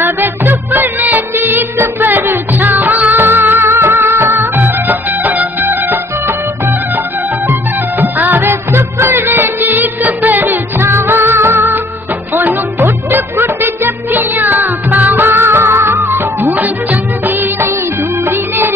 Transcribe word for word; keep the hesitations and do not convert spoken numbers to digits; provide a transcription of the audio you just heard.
आवे सुपने च इक परछावां, आवे सुपने च इक परछावां, ओनू कुट कुट जफ्फियां पावां। हुण चंगी नहीं दूरी।